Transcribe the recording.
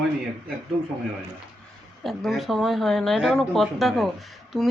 নেই, একদম সময় হয় না। একদম সময় হয় না, এটা কোনো কথা? দেখো তুমি।